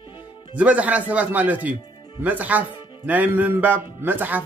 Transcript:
ዝበዛሕና ሰባት ማለት እዩ መጽሓፍ ናይ ምንባብ፣ መጽሓፍ።